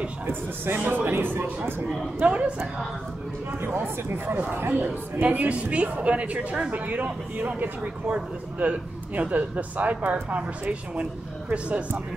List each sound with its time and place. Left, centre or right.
0.7 s a man's voice: right
2.2 s speech: centre
3.6 s a man's voice: right